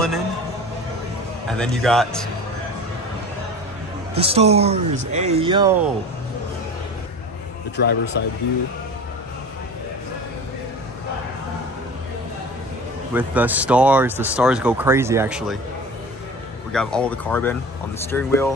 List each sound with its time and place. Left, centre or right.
1.5 s speech: centre
4.1 s speech: centre
7.7 s a man's voice: left
13.1 s speech: centre
16.7 s speech: centre